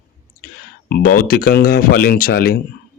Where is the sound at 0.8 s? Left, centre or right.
Left.